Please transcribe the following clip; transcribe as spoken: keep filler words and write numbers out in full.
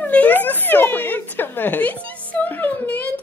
This is so intimate. This is so romantic.